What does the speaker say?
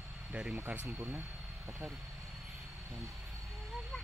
Dari Mekar Sempurna 4 hari.